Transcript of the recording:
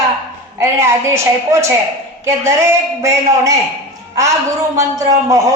એણે આદેશ આપ્યો છે કે દરેક બહેનોને આ ગુરુ મંત્ર મહો.